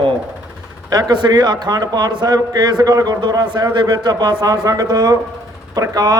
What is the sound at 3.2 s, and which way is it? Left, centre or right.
A man's voice, right.